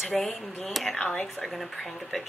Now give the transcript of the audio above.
Today, me and Alex are gonna prank the